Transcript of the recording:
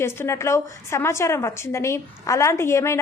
చేస్తున్నట్లు సమాచారం వచ్చిందని, అలాంటి ఏమైనా